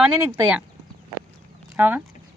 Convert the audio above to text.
निघतं या. हो का?